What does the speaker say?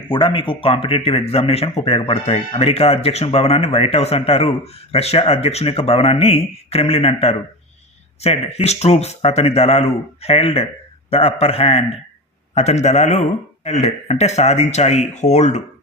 కూడా మీకు కాంపిటేటివ్ ఎగ్జామినేషన్కి ఉపయోగపడతాయి. అమెరికా అధ్యక్షుని భవనాన్ని వైట్ హౌస్ అంటారు. రష్యా అధ్యక్షుని యొక్క భవనాన్ని క్రెమ్లిన్ అంటారు. Said his troops, అతని దళాలు, held the upper hand, అతని దళాలు హెల్డ్ అంటే సాధించాయి, హోల్డ్.